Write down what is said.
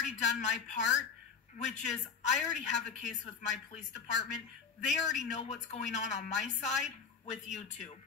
Done my part, which is I already have a case with my police department. They already know what's going on on my side with YouTube.